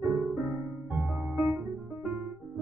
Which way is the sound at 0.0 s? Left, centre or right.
Centre.